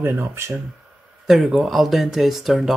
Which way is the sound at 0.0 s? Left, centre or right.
Right.